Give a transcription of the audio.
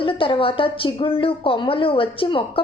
తర్వాత చిగుళ్ళు, కొమ్మలు వచ్చి మొక్క.